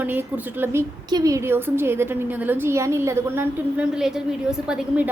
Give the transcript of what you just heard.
കുറിച്ചിട്ടുള്ള മിക്ക വീഡിയോസും ചെയ്തിട്ടുണ്ട്. ഇനി ഒന്നിലും ചെയ്യാനില്ല. അതുകൊണ്ടാണ് twin flame related videos ഇപ്പോൾ അധികം.